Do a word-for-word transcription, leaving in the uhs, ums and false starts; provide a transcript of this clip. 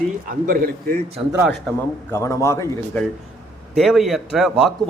அன்பர்களுக்கு சந்திராஷ்டமம், கவனமாக இருங்கள். தேவையற்ற வாக்கு.